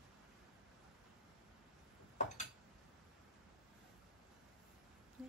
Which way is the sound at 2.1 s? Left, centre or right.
Left.